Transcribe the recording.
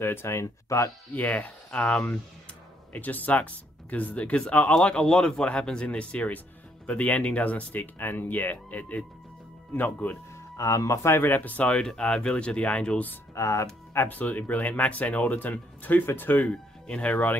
13. But yeah, it just sucks because I like a lot of what happens in this series, but the ending doesn't stick, and yeah, it not good. My favourite episode, Village of the Angels, absolutely brilliant. Maxine Alderton, 2 for 2 in her writing.